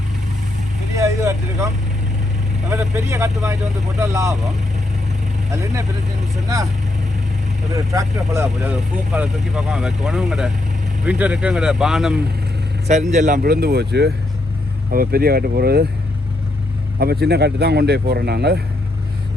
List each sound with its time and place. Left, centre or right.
0.9 s vehicle: centre
2.6 s speech: centre
5.5 s speech: centre
7.7 s speech: centre
12.9 s speech: right
17.0 s speech: right